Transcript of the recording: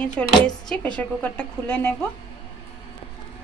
চলে এসেছি, প্রেশার কুকারটা খুলে নেব।